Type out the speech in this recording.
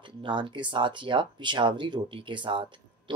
नान के साथ या पेशावरी रोटी के साथ। तो।